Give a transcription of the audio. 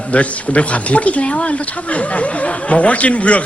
ด้วยความที่ พูดอีกแล้วอ่ะเราชอบหลุดอ่ะ บอกว่ากินเผือก